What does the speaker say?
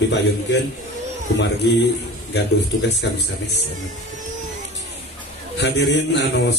Dipayunkeun kumargi gaduh tugas kami sanes. Hadirin anu.